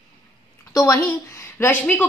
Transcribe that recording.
तो वहीं रश्मि को।